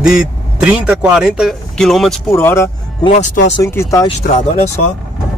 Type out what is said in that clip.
De 30, 40 km por hora com a situação em que está a estrada. Olha só.